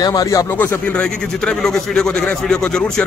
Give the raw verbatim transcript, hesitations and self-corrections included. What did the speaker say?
हमारी आप लोगों से अपील रहेगी कि जितने भी लोग इस वीडियो को देख रहे हैं, इस वीडियो को जरूर शेयर।